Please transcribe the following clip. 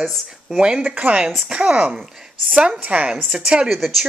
When the clients come, sometimes, to tell you the truth,